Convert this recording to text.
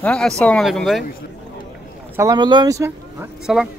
Ha, assalomu alaykum dayı. Salom yo'llaymizmi? Salom.